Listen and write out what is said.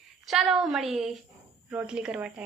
ચાલો મળીએ રોટલી કરવા ટાઈમ.